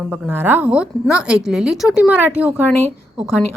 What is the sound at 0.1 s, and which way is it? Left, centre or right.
A woman's voice, centre.